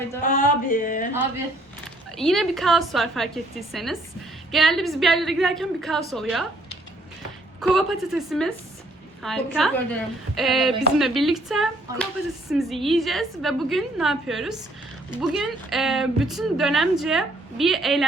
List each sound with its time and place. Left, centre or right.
0.3 s speech: left
2.1 s speech: centre
7.6 s speech: centre